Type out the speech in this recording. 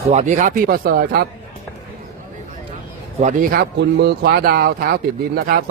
สวัสดีครับพี่ประเสริฐครับ สวัสดีครับ คุณมือคว้าดาวเท้าติดดินนะครับ